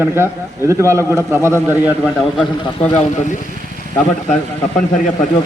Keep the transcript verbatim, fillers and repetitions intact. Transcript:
కనుక ఎదుటి వాళ్ళకు కూడా ప్రమాదం జరిగేటువంటి అవకాశం తక్కువగా ఉంటుంది. కాబట్టి త- తప్పనిసరిగా ప్రతి ఒక్క.